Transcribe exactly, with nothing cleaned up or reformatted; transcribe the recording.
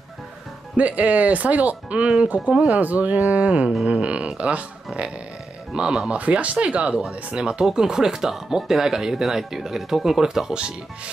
で、えー、サイド。うん、ここまでの増順かな。えー、まあまあまあ、増やしたいカードはですね、まあトークンコレクター持ってないから入れてないっていうだけでトークンコレクター欲しい。